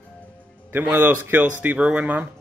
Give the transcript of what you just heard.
Didn't one of those kill Steve Irwin, Mom?